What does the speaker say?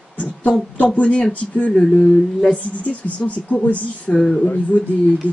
Pour tamponner un petit peu l'acidité, parce que sinon c'est corrosif au niveau des